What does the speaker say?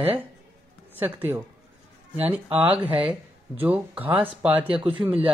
सकते हो। यानी आग है जो घास पात या कुछ भी मिल जाए।